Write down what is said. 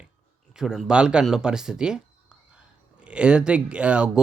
చూడండి బాల్కనీలో పరిస్థితి ఏదైతే.